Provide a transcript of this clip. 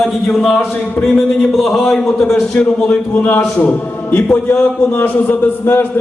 Дідів наших, прийми нині, благаємо Тебе, щиру молитву нашу і подяку нашу за безмежне.